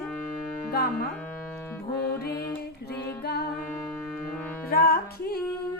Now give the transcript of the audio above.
Gamma ভোরে রেগা রাখি।